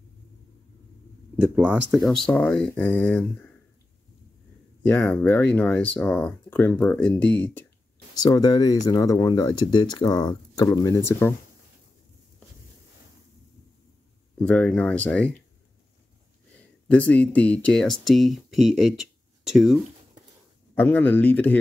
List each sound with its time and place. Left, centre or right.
1.3 s speech: centre
4.8 s speech: centre
14.4 s speech: centre
17.1 s speech: centre